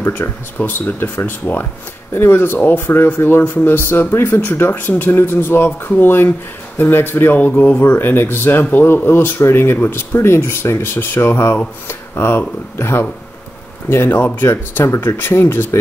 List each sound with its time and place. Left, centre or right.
0.1 s speech: left